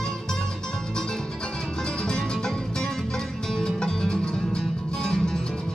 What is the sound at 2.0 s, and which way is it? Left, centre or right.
Music, centre.